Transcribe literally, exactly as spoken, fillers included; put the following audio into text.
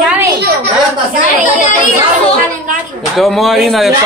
De todos modos, harina de